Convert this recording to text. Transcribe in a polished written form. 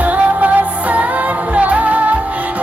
มาแสนนาน